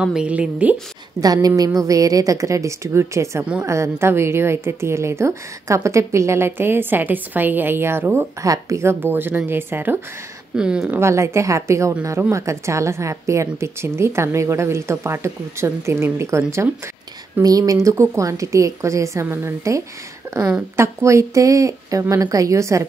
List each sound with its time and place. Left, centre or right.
0.0 s a woman's voice: centre
1.2 s a woman's voice: right
8.4 s a woman's voice: right
9.0 s a woman's voice: right
10.5 s a woman's voice: centre
11.0 s a woman's voice: right
17.4 s a woman's voice: right
20.3 s a sound: right
20.7 s a woman's voice: right